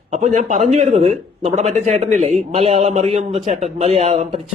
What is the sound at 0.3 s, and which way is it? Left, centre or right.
Speech, right.